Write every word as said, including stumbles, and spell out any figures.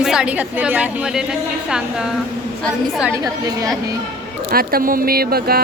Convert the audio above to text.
साडी घातलेली आहे. कमेंटमध्ये नक्की सांगा. आज मी साडी घातलेली आहे. आता मम्मी बघा.